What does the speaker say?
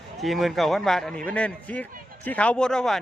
49,000 บาท อันนี้เป็นเน้นสีขาวบดว่า